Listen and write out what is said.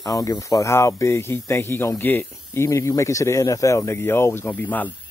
I don't give a fuck how big he think he gonna get. Even if you make it to the NFL, nigga, you're always gonna be my